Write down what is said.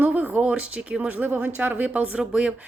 Нових горщиків, можливо, гончар випал зробив.